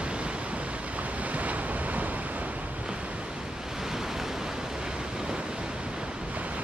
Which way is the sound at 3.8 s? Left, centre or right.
Centre.